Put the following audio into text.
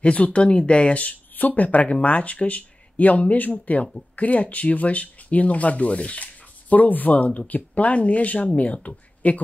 Resultando em ideias super pragmáticas e, ao mesmo tempo, criativas e inovadoras, provando que planejamento e